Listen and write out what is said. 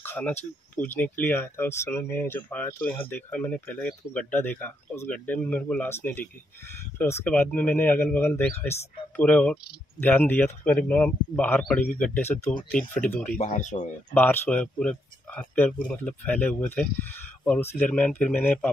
खाना पूजने के लिए आया था। उस समय मैं जब आया तो यहाँ देखा, मैंने पहले तो गड्ढा देखा, उस गड्ढे में मेरे को लाश नहीं दिखी। फिर उसके बाद में मैंने अगल बगल देखा, इस पूरे और ध्यान दिया तो मेरी माँ बाहर पड़ी हुई गड्ढे से 2-3 फीट दूरी बाहर सोए, पूरे हाथ पैर पूरे मतलब फैले हुए थे। और उसी दरमियान फिर मैंने।